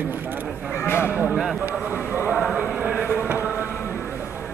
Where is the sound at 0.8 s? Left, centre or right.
Left.